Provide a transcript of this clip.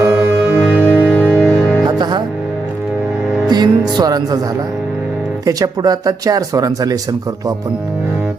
आता हा तीन स्वरांचा झाला. त्याच्या पुढं आता चार स्वरांचा लेसन करतो आपण.